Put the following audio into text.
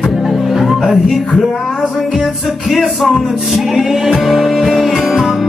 He cries and gets a kiss on the cheek.